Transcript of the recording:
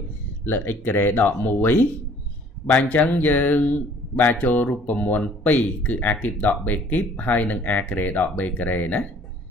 លើ x ការ៉េដក1។ បាទអញ្ចឹងយើងបាទចូលរូបមន្ត2គឺ a គីបដក b គីបហើយនិង a ការ៉េដក b ការ៉េណា។